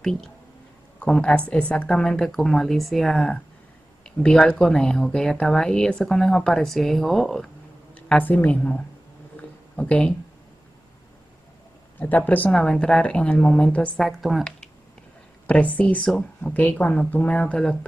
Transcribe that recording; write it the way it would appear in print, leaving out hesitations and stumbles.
Ti. Exactamente como Alicia vio al conejo, que ella estaba ahí, ese conejo apareció y dijo, oh, así mismo, ¿ok? Esta persona va a entrar en el momento exacto, preciso, ¿ok? Cuando tú menos te lo esperas.